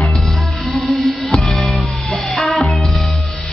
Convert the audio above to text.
I.